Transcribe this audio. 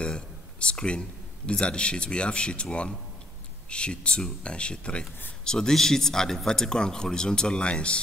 The screen, these are the sheets. We have sheet 1, sheet 2, and sheet 3. So these sheets are the vertical and horizontal lines.